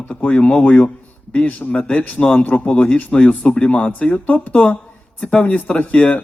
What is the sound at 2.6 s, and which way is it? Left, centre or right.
A man's voice, left.